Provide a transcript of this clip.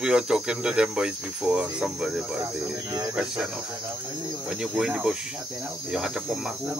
We were talking to them boys before, somebody about the question of when you go in the bush, you have to come back.